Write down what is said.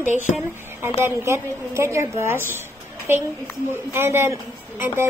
Foundation, and then get your brush thing, and then.